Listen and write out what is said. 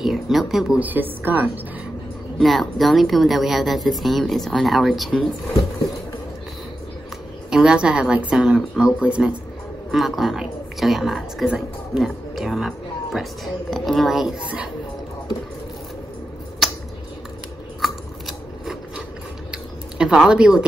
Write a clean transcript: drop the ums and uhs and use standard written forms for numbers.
Here, no pimples, just scars. Now, the only pimple that we have that's the same is on our chins. And we also have like similar mole placements. I'm not going to like show y'all mine because like, you know, they're on my breast. But anyways. And for all the people